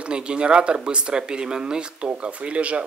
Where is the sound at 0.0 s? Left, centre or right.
Right.